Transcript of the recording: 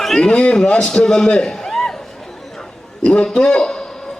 ಇಡೀ ರಾಷ್ಟ್ರದಲ್ಲೇ ಇವತ್ತು.